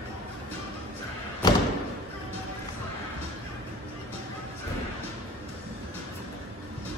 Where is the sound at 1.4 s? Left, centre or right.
Centre.